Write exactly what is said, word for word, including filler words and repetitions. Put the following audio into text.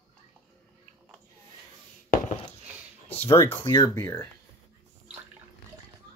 It's very clear beer.